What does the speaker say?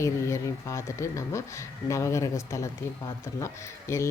பார்த்துட்டு நம்ம நவகிரக ஸ்தலத்தையும் பார்த்துடலாம்.